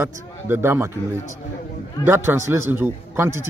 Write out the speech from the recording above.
That the dam accumulates, that translates into quantity.